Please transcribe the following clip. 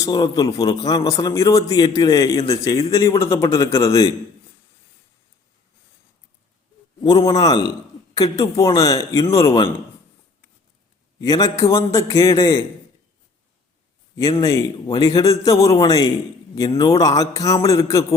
சூரத்துல் ஃபுர்கான் வசனம் 28 இந்த செய்தி தெளிவுபடுத்தப்பட்டிருக்கிறது. ஒருவனால் கெட்டுப்போன இன்னொருவன், எனக்கு வந்த கேடே, என்னை வழிகெடுத்த ஒருவனை என்னோடு ஆக்காமல் இருக்க.